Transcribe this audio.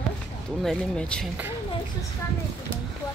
Տունելի մեջ ենք։